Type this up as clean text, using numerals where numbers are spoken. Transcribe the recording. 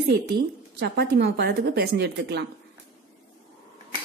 சேர்த்தி சப்பாத்தி மாவு பதத்துக்கு பிசைஞ்சு எடுத்துக்கலாம்.